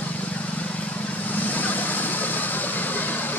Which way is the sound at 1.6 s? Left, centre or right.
Left.